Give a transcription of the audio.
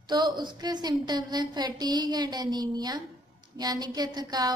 तो उसके सिम्टम्स हैं fatigue and anaemia, यानी कि थकावट।